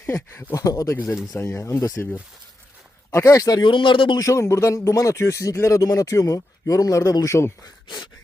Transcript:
O da güzel insan ya. Onu da seviyorum. Arkadaşlar, yorumlarda buluşalım. Buradan duman atıyor. Sizinkilere duman atıyor mu? Yorumlarda buluşalım.